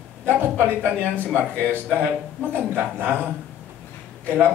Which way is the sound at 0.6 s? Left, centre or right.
Right.